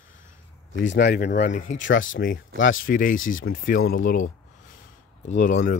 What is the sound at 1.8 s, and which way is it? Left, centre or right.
Speech, left.